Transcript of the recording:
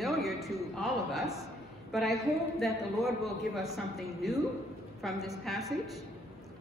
Familiar to all of us, but I hope that the Lord will give us something new from this passage.